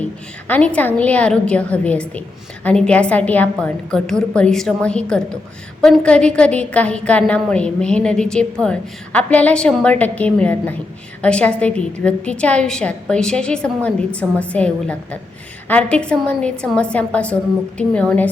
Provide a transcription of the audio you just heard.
आणि चांगले आरोग्य हवे असते आणि त्यासाठी आपण कठोर परिश्रमही करतो. पण कधीकधी काही कारणामुळे मेहनतीचे फळ आपल्याला 100% मिळत नाही. अशा स्थितीत व्यक्तीच्या आयुष्यात पैशाशी संबंधित समस्या येऊ लागतात. आर्थिक संबंधित समस्यांपासून मुक्ती मिळवण्यासाठी.